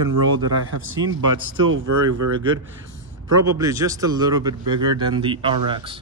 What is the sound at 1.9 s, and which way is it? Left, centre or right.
Speech, right.